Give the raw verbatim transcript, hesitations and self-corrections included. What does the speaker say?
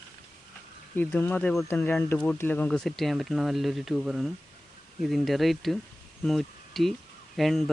ഇതും അതേപോലെ തന്നെ രണ്ട് പോട്ടിലൊക്കെ നമുക്ക് സെറ്റ് ചെയ്യാൻ പറ്റുന്ന നല്ലൊരു ട്യൂബറാണ്. ഇതിന്റെ റേറ്റ് നൂറ്റി എൺപത്.